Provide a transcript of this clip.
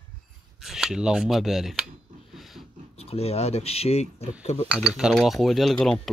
شي اللهم بارك. تقليعه داك الشيء ركب. هذه ال courroie خويا ديال ال grand.